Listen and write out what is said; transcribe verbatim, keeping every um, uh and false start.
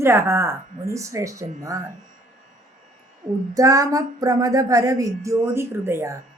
മുനിശ്രേഷ്ഠന്മാർ. ഉദ്ദാമപ്രമദഭരവിദ്യോതിഹൃദയ.